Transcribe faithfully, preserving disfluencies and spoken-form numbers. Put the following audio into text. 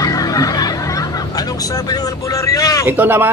Anong sabi ng albularyo? Ito naman.